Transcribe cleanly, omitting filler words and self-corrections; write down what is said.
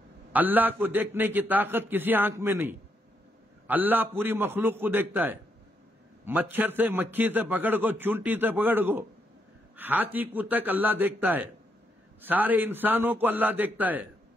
अल्लाह को देखने की ताकत किसी आंख में नहीं। अल्लाह पूरी मखलूक को देखता है। मच्छर से, मक्खी से पकड़ को, चूंटी से पकड़ को, हाथी को तक अल्लाह देखता है। सारे इंसानों को अल्लाह देखता है।